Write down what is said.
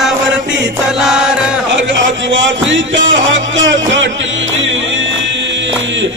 वरती चलार. अरे आदिवासीच्या हक्कासाठी.